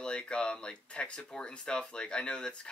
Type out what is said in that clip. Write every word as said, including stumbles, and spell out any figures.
Like, um, like tech support and stuff. Like, I know that's